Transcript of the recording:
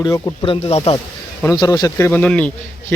Video कुठपर्यंत जातात, म्हणून सर्व शेतकरी बंधूंनी.